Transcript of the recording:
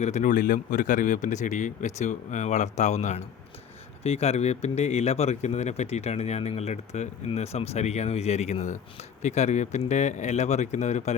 ത്തിന്റെ ഉള്ളിലും ഒരു കറിവേപ്പിന്റെ ചെടി വെച്ച് വളർത്താവുന്നതാണ്. അപ്പോൾ ഈ കറിവേപ്പിന്റെ ഇല പറിക്കുന്നതിനെ പറ്റിയിട്ടാണ് ഞാൻ നിങ്ങളുടെ അടുത്ത് ഇന്ന് സംസാരിക്കാമെന്ന് വിചാരിക്കുന്നത്. അപ്പോൾ ഈ കറിവേപ്പിന്റെ ഇല പറിക്കുന്നവർ.